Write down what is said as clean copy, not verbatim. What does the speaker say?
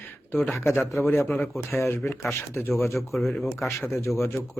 তো ঢাকা যাত্রাবাড়ি আপনারা কোথায় আসবেন, কার সাথে যোগাযোগ করবেন এবং কার সাথে যোগাযোগ।